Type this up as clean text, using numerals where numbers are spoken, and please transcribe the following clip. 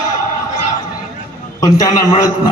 पण त्यांना मिळत नाही.